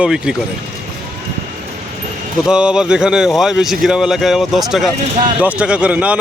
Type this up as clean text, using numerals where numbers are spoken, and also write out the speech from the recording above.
বিক্রি করে। কোথাও আবার যেখানে হয় বেশি গ্রাম এলাকায় আবার 10 টাকা 10 টাকা করে। না।